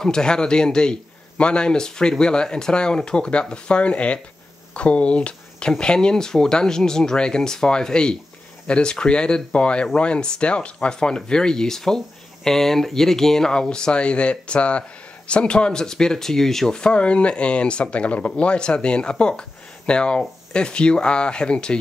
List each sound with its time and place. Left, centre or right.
0.0 s speech: centre
16.7 s speech: centre